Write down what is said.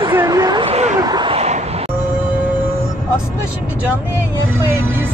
Güzel ya. Aslında şimdi canlı yayın yapmayı.